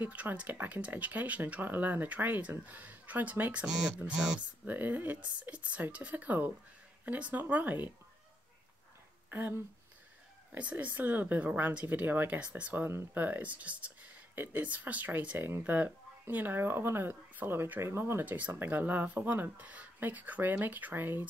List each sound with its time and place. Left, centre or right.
0.0 s speech: right
4.6 s speech: right
9.3 s speech: right
18.2 s speech: right